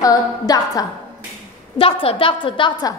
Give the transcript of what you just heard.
A doctor. Doctor, doctor, doctor.